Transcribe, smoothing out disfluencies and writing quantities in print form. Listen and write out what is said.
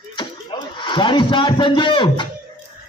गाड़ी स्टार्ट संजू.